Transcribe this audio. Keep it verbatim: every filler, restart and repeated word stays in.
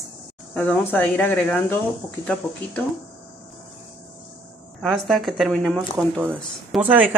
Las vamos a ir agregando poquito a poquito hasta que terminemos con todas. Vamos a dejar